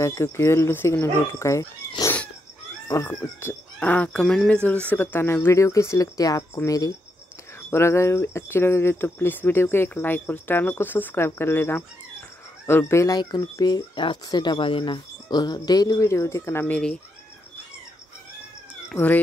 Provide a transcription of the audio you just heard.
क्योंकि yellow signal हो चुका है। और कमेंट में ज़रूर से बताना वीडियो कैसी लगती है आपको मेरी, और अगर अच्छी लगे तो प्लीज़ वीडियो को एक लाइक और चैनल को सब्सक्राइब कर लेना और बेल आइकन पे हाथ से दबा देना और डेली वीडियो देखना मेरी। और।